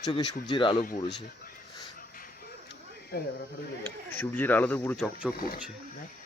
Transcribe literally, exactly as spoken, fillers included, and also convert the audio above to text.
চোখে সূর্যের আলো পড়েছে, সূর্যের আলোতে পুরো চকচক করছে।